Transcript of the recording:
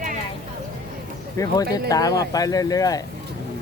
มีผู้ติดตามมาไปเรื่อยๆ